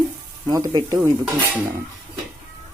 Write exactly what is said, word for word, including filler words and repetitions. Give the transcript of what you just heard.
మూత పెట్టి ఉడికించుకుందాం.